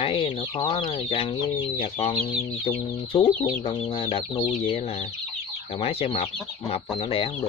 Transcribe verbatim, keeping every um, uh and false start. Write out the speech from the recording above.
Nó khó, nó cho ăn với gà con chung suốt luôn trong đợt nuôi vậy là gà mái sẽ mập, mập và nó đẻ không được.